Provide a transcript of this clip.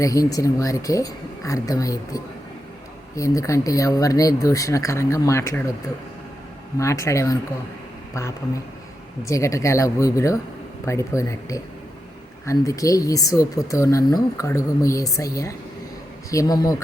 గ్రహించిన వారికే అర్థమైద్ది. ఎందుకంటే ఎవరిని దూషణకరంగా మాట్లాడొద్దు. మాట్లాడామనుకో పాపమే, జిగటగల ఊబిలో పడిపోయినట్టే. అందుకే ఈ సోపుతో నన్ను కడుగుము యేసయ్య, హిమము.